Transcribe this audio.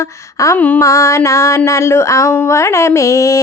అమ్మా నాన్నలు అవ్వడమే.